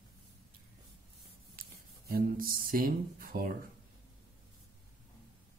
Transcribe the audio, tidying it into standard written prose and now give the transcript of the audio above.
And same for